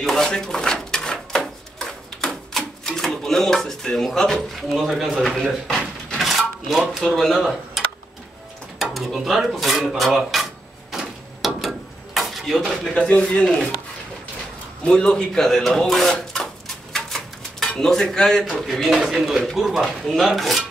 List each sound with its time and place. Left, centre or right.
0.0 s a sound: centre
3.0 s speech: centre
6.1 s a sound: centre
6.9 s speech: centre
8.9 s speech: centre
10.3 s drawer open or close: centre
10.9 s a sound: centre
12.9 s speech: centre
14.8 s speech: centre
15.4 s a sound: centre
17.7 s speech: centre
18.6 s speech: centre